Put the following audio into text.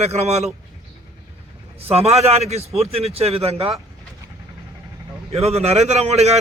కార్యక్రమాలు సమాజానికి స్ఫూర్తినిచ్చే విధంగా ఈరోజు నరేంద్ర మోడీ గారి.